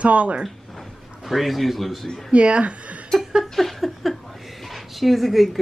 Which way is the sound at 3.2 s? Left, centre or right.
Centre.